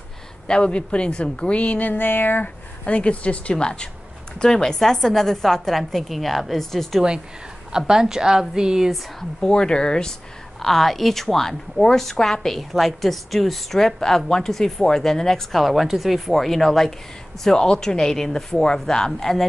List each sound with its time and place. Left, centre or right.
0.5 s a woman's voice: left
1.9 s a sound: left
2.4 s a woman's voice: left; by 7.0 s centre
7.7 s a woman's voice: centre
9.4 s a woman's voice: left
10.6 s a woman's voice: centre
12.7 s a woman's voice: centre
15.6 s a woman's voice: centre